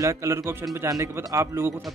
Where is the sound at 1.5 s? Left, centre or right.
Right.